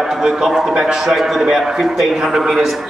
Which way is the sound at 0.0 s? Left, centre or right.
Centre.